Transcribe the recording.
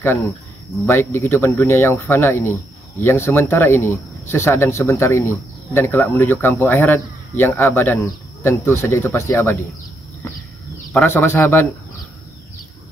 Baik di kehidupan dunia yang fana ini, yang sementara ini, sesaat dan sebentar ini, dan kelak menuju kampung akhirat yang abadan, tentu saja itu pasti abadi. Para sahabat-sahabat,